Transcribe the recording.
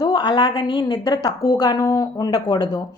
అలాగని నిద్ర తక్కువగాను ఉండకూడదు.